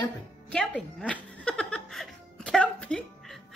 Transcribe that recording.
Camping. Camping. Camping.